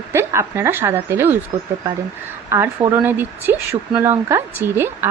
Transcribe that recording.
তেল, আপনারা সাদা তেলেও ইউজ করতে পারেন। আর ফোড়নে দিচ্ছি শুকনো লঙ্কা, জিরে।